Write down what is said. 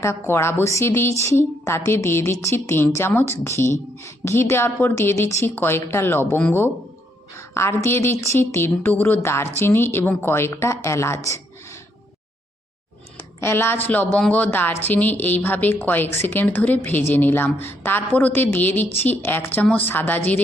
একটা কড়া বসিয়ে দিয়েছি, তাতে দিয়ে দিচ্ছি 3 চামচ ঘি। ঘি দেওয়ার পর দিয়ে দিচ্ছি কয়েকটা লবঙ্গ, আর দিয়ে দিচ্ছি 3 টুকরো দারচিনি এবং কয়েকটা এলাচ। এলাচ, লবঙ্গ, দারচিনি এইভাবে কয়েক সেকেন্ড ধরে ভেজে নিলাম। তারপর ওতে দিয়ে দিচ্ছি 1 চামচ সাদা জিরে।